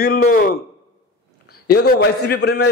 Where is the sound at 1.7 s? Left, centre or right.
Left.